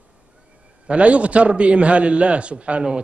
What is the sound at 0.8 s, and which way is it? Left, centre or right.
A man's voice, right.